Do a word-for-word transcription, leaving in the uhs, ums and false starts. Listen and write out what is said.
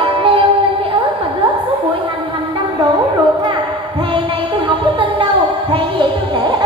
Leo lên cây ớt mà rớt xuống bụi hành, hành đâm đổ ruột ha. Thầy này tôi không có tin đâu. Thầy như vậy tôi để.